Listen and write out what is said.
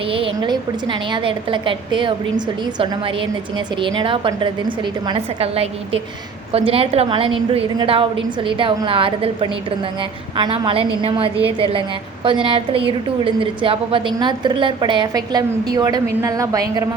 எங்களையும் பிடிச்சி நனையாத இடத்துல கட்டு அப்படின்னு சொல்லி சொன்ன மாதிரியே இருந்துச்சுங்க. சரி என்னடா பண்ணுறதுன்னு சொல்லிட்டு மனசை கல்லாக்கிட்டு கொஞ்ச நேரத்தில் மழை நின்றும் இருங்கடா அப்படின்னு சொல்லிட்டு அவங்கள ஆறுதல் பண்ணிகிட்டு இருந்தேங்க. ஆனால் மழை நின்ன மாதிரியே தெரிலங்க. கொஞ்ச நேரத்தில் இருட்டும் விழுந்துருச்சு. அப்போ பார்த்தீங்கன்னா த்ரில்லர் பட எஃபெக்டில் இடியோட மின்னல்லாம் பயங்கரமாக.